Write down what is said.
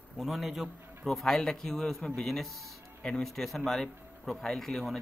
उन्होंने जो प्रोफाइल रखी हुई है उसमें बिजनेस एडमिनिस्ट्रेशन वाले प्रोफाइल के लिए होना।